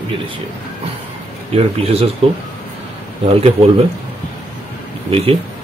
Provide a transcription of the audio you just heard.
ये देखिए, ये मैंने पीछे से इसको डाल के होल में, देखिए।